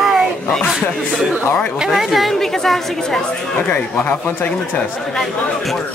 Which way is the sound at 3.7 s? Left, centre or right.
Left.